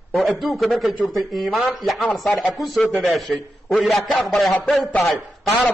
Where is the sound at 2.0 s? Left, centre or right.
Centre.